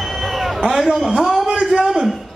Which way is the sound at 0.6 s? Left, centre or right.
Centre.